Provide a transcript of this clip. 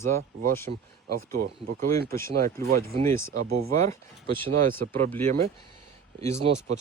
За вашим авто. Бо коли він починає клювати вниз або вверх, починаються проблеми, износ.